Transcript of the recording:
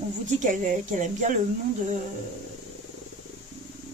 On vous dit qu'elle aime bien le monde.